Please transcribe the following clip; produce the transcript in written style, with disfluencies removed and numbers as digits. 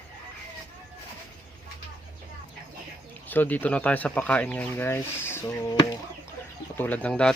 So dito na tayo sa pakain ngayon guys. So katulad ng dati.